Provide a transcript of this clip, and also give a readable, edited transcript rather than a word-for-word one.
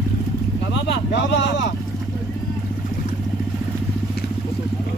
Gak apa-apa. Gak apa-apa.